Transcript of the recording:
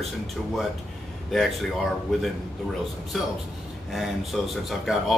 To what they actually are within the rails themselves. And so since I've got all